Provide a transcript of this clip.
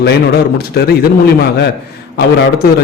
லைனோட அவர் முடிச்சிட்டாரு. இதன் மூலியமாக அவர் அடுத்தது.